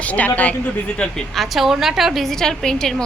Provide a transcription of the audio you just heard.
টাকায়। কিন্তু digital print. আচ্ছা, ওড়নাটাও ডিজিটাল প্রিন্টের।